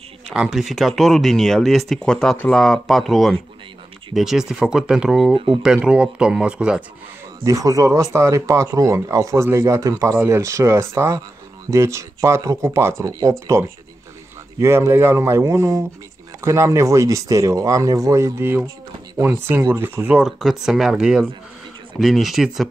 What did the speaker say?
Amplificatorul din el este cotat la 4 ohmi. Deci este făcut pentru 8 ohmi, mă scuzați. Difuzorul ăsta are 4 ohmi. Au fost legate în paralel și ăsta, deci 4 cu 4, 8 ohmi. Eu i-am legat numai unul când am nevoie de stereo. Am nevoie de un singur difuzor cât să meargă el liniștit, să